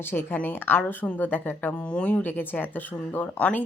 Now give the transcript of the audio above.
সেখানে আরও সুন্দর দেখো একটা ময়ূর রেখেছে, এত সুন্দর। অনেক।